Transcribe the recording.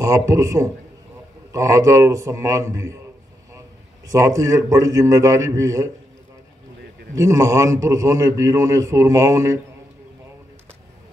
महापुरुषों का आदर और सम्मान भी है, साथ ही एक बड़ी जिम्मेदारी भी है। जिन महान पुरुषों ने, वीरों ने, सूरमाओं ने।